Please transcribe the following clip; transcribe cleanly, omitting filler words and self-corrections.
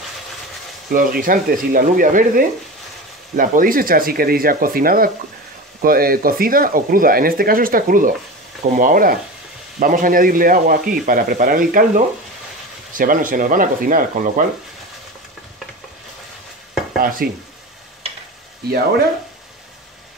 Los guisantes y la alubia verde la podéis echar si queréis ya cocinada, cocida o cruda. En este caso está crudo. Como ahora vamos a añadirle agua aquí para preparar el caldo, se nos van a cocinar, con lo cual, así. Y ahora